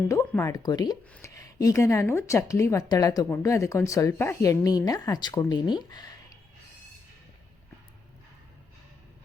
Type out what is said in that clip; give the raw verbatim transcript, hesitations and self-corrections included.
ಮಾಡ್ಕೊರಿ. ಈಗ ನಾನು ಚಕ್ಲಿ ಒತ್ತಳ ತೊಗೊಂಡು ಅದಕ್ಕೊಂದು ಸ್ವಲ್ಪ ಎಣ್ಣೆನ ಹಚ್ಕೊಂಡೀನಿ.